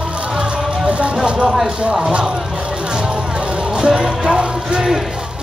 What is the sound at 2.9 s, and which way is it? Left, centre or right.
Vehicle, right.